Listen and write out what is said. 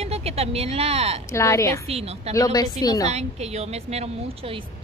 Siento que también los vecinos, también los vecinos saben que yo me esmero mucho y